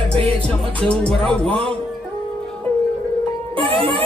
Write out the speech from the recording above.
Bitch, I'ma do what I want.